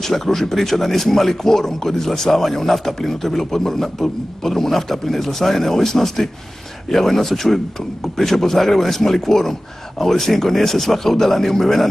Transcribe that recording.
Kruži priča da nismo imali kvorum kod izglasavanja u Naftaplinu, to je bilo u podrumu Naftaplina, izglasavanje neovisnosti. Ja govorim, se čuju priče po Zagrebu, nismo imali kvorum. A govori, sinko, nije se svaka udala ni umivena.